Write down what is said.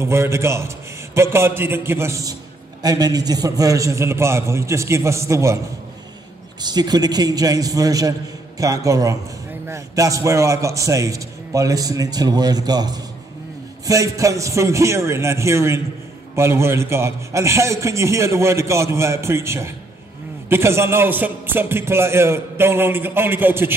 The Word of God. But God didn't give us how many different versions of the Bible. He just gave us the one. Stick with the King James Version, can't go wrong. Amen. That's where I got saved, by listening to the Word of God. Faith comes through hearing, and hearing by the Word of God. And how can you hear the Word of God without a preacher? Because I know some people out here don't only go to